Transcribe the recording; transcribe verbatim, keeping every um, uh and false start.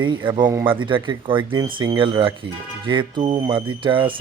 এবং মাদিটাকে কয়েকদিন সিঙ্গেল রাখি। যেহেতু মাদিটা।